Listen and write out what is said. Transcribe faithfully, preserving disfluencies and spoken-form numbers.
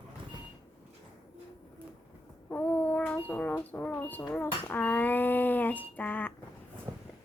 오, 올라왔어, 올라왔어, 올라왔어, 올라왔어. 아이, 아쉽다.